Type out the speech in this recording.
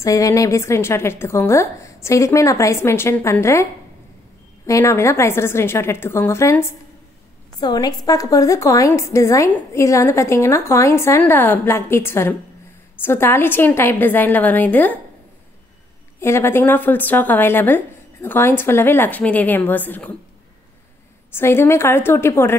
So இது வேணால் எப்படி ஸ்க்ரீன்ஷாட் எடுத்துக்கோங்க. ஸோ இதுக்குமே நான் ப்ரைஸ் மென்ஷன் பண்ணுறேன். வேணாம் அப்படின்னா ப்ரைஸோட ஸ்க்ரீன்ஷாட் எடுத்துக்கோங்க friends. So next பார்க்க போகிறது காயின்ஸ் டிசைன். இதில் வந்து பார்த்தீங்கன்னா coins and black beads வரும். ஸோ தாலி செயின் டைப் டிசைனில் வரும் இது. இதில் பார்த்தீங்கன்னா full stock available. அந்த காயின்ஸ் ஃபுல்லாகவே லக்ஷ்மி தேவி எம்போஸ் இருக்கும். ஸோ இதுவுமே கழுத்து ஒட்டி போடுற.